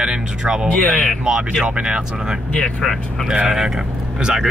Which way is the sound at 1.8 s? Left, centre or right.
Right.